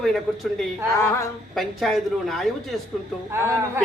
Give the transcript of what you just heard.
పైన కూర్చుండి పంచాయతీలు న్యాయం చేసుకుంటూ.